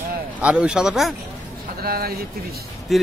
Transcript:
আর ওই সাদাটা? সাদাটা 30।